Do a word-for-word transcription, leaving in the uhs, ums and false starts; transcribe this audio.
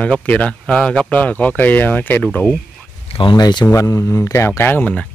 Gốc kia đó, à, gốc đó là có cây cây đu đủ. Còn đây xung quanh cái ao cá của mình nè.